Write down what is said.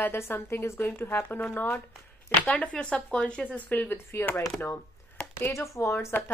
Whether something is going to happen or not. It's kind of your subconscious is filled with fear right now. Page of Wands, the